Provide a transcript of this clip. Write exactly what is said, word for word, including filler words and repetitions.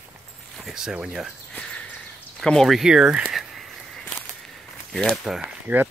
Like I said, when you come over here, you're at the you're at